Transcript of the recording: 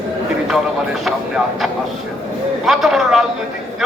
তিনি জনগণের সামনে আসছেন। কত বড় রাজনৈতিক।